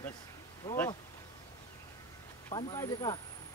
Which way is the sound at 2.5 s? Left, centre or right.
Centre.